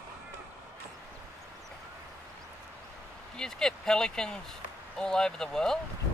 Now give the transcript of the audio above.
Do you just get pelicans all over the world?